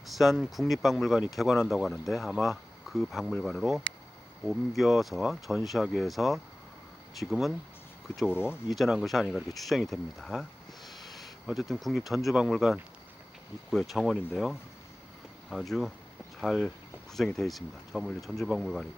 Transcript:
익산 국립박물관이 개관한다고 하는데 아마 그 박물관으로 옮겨서 전시하기 위해서 지금은 그쪽으로 이전한 것이 아닌가 이렇게 추정이 됩니다. 어쨌든 국립전주박물관 입구의 정원인데요. 아주 잘 구성이 되어 있습니다. 저 멀리 전주박물관이.